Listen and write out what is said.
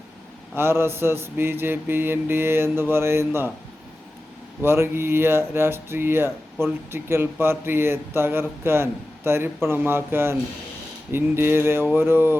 RSS, BJP, NDA എന്ന് പറയുന്ന വർഗീയ രാഷ്ട്രീയ പൊളിറ്റിക്കൽ പാർട്ടിയെ തകർക്കാൻ, തരിപ്പണമാക്കാൻ ഇന്ത്യയിലെ ഓരോ.